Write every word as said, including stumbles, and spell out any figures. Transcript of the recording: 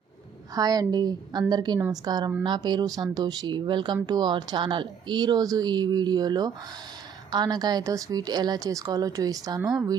Hi అండి, అందరికీ నమస్కారం. నా పేరు Santoshi. Welcome to our channel. ఈరోజు ఈ వీడియోలో ఆనకాయతో స్వీట్ ఎలా చేసుకోవాలో చూపిస్తాను.